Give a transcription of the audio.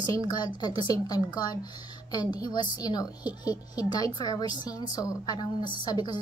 Same God, at the same time God. And He was, you know, He died for our sins. So parang nasasabi ko.